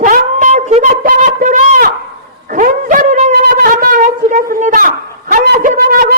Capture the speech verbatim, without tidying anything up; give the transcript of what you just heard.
정말 귀가 따갑도록 큰 소리로 여러분 한번 외치겠습니다. 하나 세 번 하고.